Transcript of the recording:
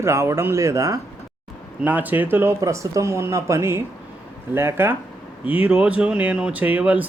రావడం లేదా? నా చేతిలో ప్రస్తుతం ఉన్న పని లేక ఈరోజు నేను చేయవలసిన.